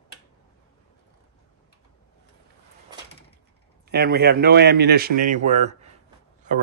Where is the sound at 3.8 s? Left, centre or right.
Right.